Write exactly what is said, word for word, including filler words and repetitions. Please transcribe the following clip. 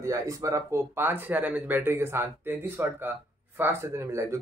दिया। इस बार आपको पाँच हज़ार M H battery के साथ तैंतीस वाट का फास्ट चार्जर मिला है, जो।